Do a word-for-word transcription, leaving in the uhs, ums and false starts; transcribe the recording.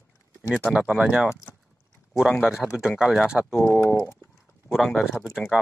Ini tanda-tandanya kurang dari satu jengkal ya, satu kurang dari satu jengkal.